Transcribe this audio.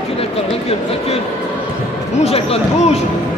Recule, Elton, recule, recule. Bouge, Elton, bouge.